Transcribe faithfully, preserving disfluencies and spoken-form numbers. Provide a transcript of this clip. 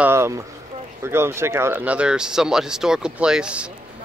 Um, we're going to check out another somewhat historical place.